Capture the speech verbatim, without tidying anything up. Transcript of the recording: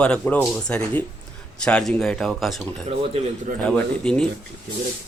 వరకు కూడా ఒక్కొక్కసారి ఇది ఛార్జింగ్ అయ్యే అవకాశం ఉంటుంది. కాబట్టి దీన్ని.